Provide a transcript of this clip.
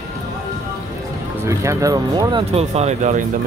Because we can't have more than $1,200 in the